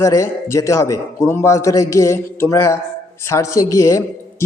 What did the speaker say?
ব্রাউজারে যেতে হবে। ক্রোম ব্রাউজারে গিয়ে তোমরা সার্চে গিয়ে।